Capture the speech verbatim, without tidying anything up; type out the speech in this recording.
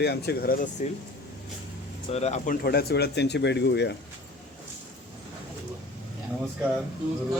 ते आमच्या घरात असतील, तर आपण थोड्याच वेळात त्यांची भेट घेऊया. नमस्कार.